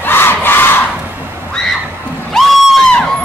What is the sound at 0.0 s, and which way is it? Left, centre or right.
Crowd, left.